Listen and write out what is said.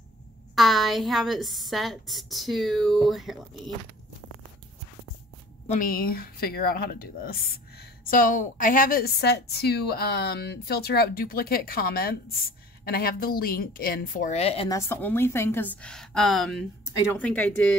I have it set to, here, let me figure out how to do this. So I have it set to filter out duplicate comments, and I have the link in for it. And that's the only thing, because I don't think I did.